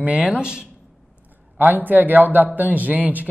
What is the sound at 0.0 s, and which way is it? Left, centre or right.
Speech, right.